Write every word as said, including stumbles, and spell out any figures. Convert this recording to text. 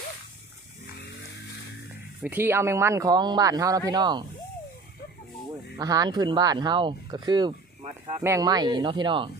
วิธีเอาแมงมันของบ้านเฮาเนาะพี่น้อง อาหารพื้นบ้านเฮาก็คือ แมงไม้เนาะพี่น้อง